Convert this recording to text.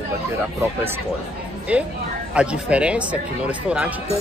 Que era a própria escolha. E a diferença é que no restaurante tem